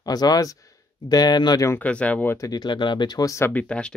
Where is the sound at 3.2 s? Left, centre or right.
Left.